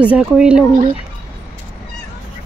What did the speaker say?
পূজা কৰি লওঁগৈ।